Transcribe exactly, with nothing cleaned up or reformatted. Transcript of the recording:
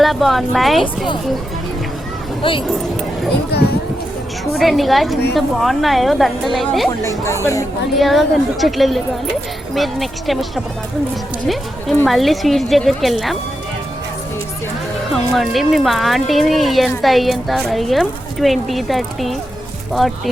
బాగున్నాయి. చూడండి గాయ్స్, ఎంత బాగున్నాయో దండలు అయితే. ఇక్కడ మీకు క్లియర్గా కనిపించట్లేదు కానీ మీరు నెక్స్ట్ టైం వచ్చినప్పుడు మాత్రం తీసుకోండి. మేము మళ్ళీ స్వీట్స్ దగ్గరికి వెళ్ళాం. అంగండి, మేము ఆంటీని ఎంత ఎంత అని అడిగాం. Twenty, thirty, forty.